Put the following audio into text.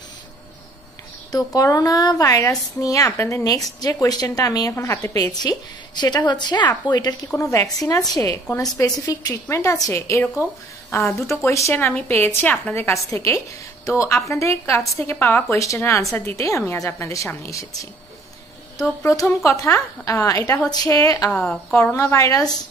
তো corona virus নিয়ে আপনাদের নেক্সট যে কোয়েশ্চেনটা আমি এখন হাতে পেয়েছি সেটা হচ্ছে, আপু এটার কি কোনো ভ্যাকসিন আছে, কোনো স্পেসিফিক ট্রিটমেন্ট আছে? এরকম দুটো কোয়েশ্চেন আমি পেয়েছি আপনাদের কাছ থেকেই। তো আপনাদের কাছ থেকে পাওয়া কোয়েশ্চেনের আনসার দিতেই আমি আজ আপনাদের সামনে এসেছি। তো প্রথম কথা, এটা হচ্ছে করোনা ভাইরাস।